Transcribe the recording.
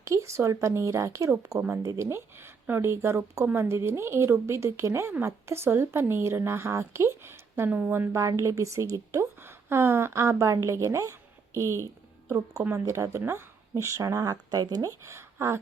ಸ್ವಲ್ಪ ನೀರು ಹಾಕಿ ರುಬ್ಕೊಂಬಂದಿದ್ದೀನಿ. ನೋಡಿ, ಈಗ ರುಬ್ಕೊಂಬಂದಿದ್ದೀನಿ. ಈ ರುಬ್ಬಿದ್ದಕ್ಕೇ ಮತ್ತೆ ಸ್ವಲ್ಪ ನೀರನ್ನು ಹಾಕಿ ನಾನು ಒಂದು ಬಾಣಲಿ ಬಿಸಿಗಿಟ್ಟು ಆ ಬಾಣಲಿಗೆ ಈ ರುಬ್ಕೊಂಬಂದಿರೋದನ್ನು ಮಿಶ್ರಣ ಹಾಕ್ತಾಯಿದ್ದೀನಿ.